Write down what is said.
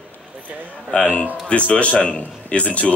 And this version is in two.